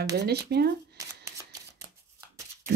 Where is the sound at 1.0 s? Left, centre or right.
Centre.